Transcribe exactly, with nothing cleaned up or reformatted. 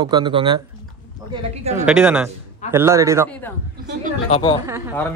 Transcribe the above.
உட்காந்துக்கோங்க. Ready தானே? எல்லாம் ready தான். அப்போ ஆரம்பி.